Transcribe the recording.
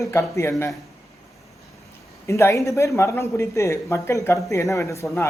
கருத்து என்ன? இந்த 5 பேர் மரணம் குறித்து மக்கள் கருத்து என்னவென்று சொன்னால்,